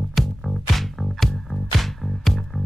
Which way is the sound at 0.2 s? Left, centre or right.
Centre.